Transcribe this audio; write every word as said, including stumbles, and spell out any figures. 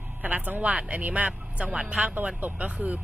แต่ละจังหวัดอันนี้มาจังหวัดภาคตะวันตกก็คือ